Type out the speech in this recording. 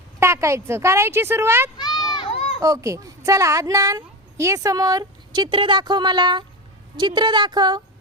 टाकायचं. करायची सुरुवात? ओके, चला अदनान, ये समोर. चित्र दाखव मला, चित्र दाखव.